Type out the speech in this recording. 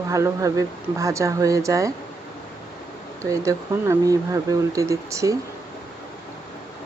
ভালোভাবে ভাজা হয়ে যায়। তো এই দেখুন, আমি এভাবে উল্টে দিচ্ছি।